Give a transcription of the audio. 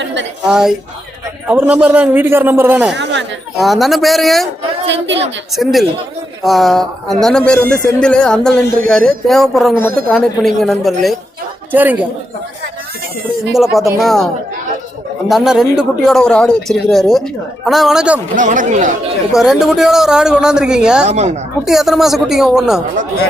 அவர் number தான், எங்கள் வீட்டுக்கார நம்பர் தானே? அந்த அண்ணன் பேருங்க? செந்திலுங்க. செந்தில். அந்த அண்ணன் பேர் வந்து செந்தில். அந்த இருக்காரு. தேவைப்படுறவங்க மட்டும் கான்டாக்ட் பண்ணிக்கங்க நண்பர்களே. சரிங்க. அப்படி இதில் பார்த்தோம்னா அந்த அண்ணன் ரெண்டு குட்டியோட ஒரு ஆடு வச்சிருக்கிறாரு. அண்ணா வணக்கம். இப்போ ரெண்டு குட்டியோட ஒரு ஆடு கொண்டாந்துருக்கீங்க. குட்டி எத்தனை மாசம் குட்டிங்க ஒன்று?